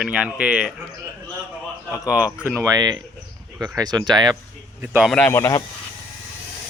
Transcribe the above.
เป็นงานเก้ แล้วก็ขึ้นเอาไว้เผื่อใครสนใจครับ ติดต่อมาได้หมดนะครับ